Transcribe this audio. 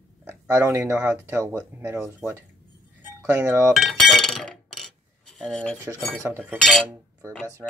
I don't even know how to tell what metal is what. Clean it up, sharpen it, and then it's just going to be something for fun, for messing around.